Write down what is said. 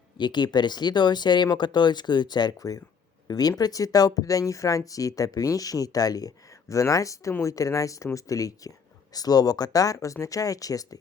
який переслідувався Римо-католицькою церквою. Він процвітав у Південній Франції та Північній Італії в XII і XIII столітті. Слово катар означає чистий.